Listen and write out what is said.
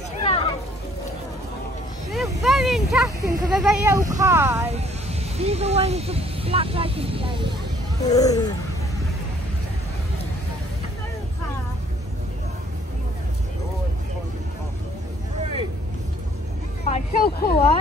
They look very interesting because they're very little cars. These are ones with black license plates. America. Oh, so cool, huh?